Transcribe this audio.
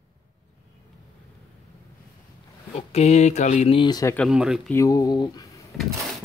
Oke, kali ini saya akan mereview.